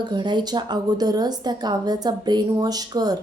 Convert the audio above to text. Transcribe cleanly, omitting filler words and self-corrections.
घडायच्या अगोदरच त्या काव्याचा brain wash कर.